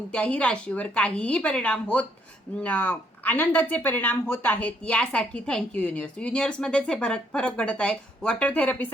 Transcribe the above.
कोणत्याही राशीवर काहीही परिणाम होत, आनंदाचे परिणाम होत आहेत, यासाठी thank you universe. युनिव्हर्समध्येच हे फरक फरक घडत आहेत. Water therapy.